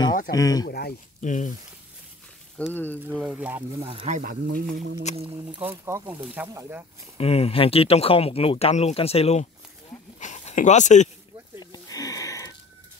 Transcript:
Đó xong cứ vào đây. Cứ làm nhưng mà hai bận mới có con đường sống lại đó. Ừ, hàng chi trong kho một nồi canh luôn, canh xì luôn. Quá xì.